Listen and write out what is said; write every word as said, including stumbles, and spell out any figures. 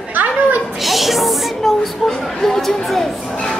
I know a ten-year-old that knows what Looney Tunes is.